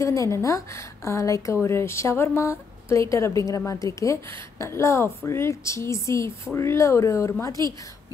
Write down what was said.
இது வந்து என்னென்னா லைக் ஒரு ஷவர்மா பிளேட்டர் அப்படிங்கிற மாதிரிக்கு நல்லா ஃபுல் சீஸி ஃபுல்லாக ஒரு மாதிரி.